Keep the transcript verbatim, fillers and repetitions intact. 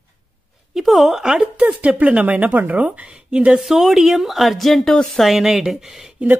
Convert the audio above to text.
இப்போ அடுத்த ஸ்டெப்ல நம்ம என்ன பண்றோம், இந்த சோடியம் அர்ஜென்டோ சயனைடு இந்த